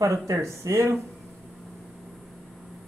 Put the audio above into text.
Para o terceiro.